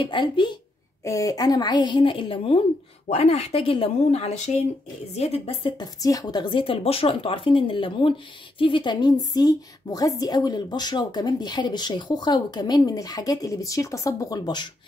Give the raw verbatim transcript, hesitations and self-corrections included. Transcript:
قلبي أنا معايا هنا الليمون، وأنا هحتاج الليمون علشان زيادة بس التفتيح وتغذية البشرة. انتوا عارفين ان الليمون فيه فيتامين سي مغذي قوي للبشره، وكمان بيحارب الشيخوخة، وكمان من الحاجات اللي بتشيل تصبغ البشرة.